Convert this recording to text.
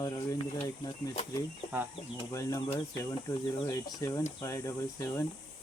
Ravindra Eknath Mistry. Mobile number 72087577.